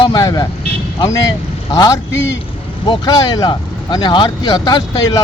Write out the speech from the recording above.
આવ્યા. અમને હારથી બોખલાયેલા અને હારથી હતાશ થયેલા.